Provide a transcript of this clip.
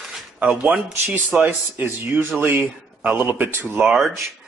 One cheese slice is usually a little bit too large.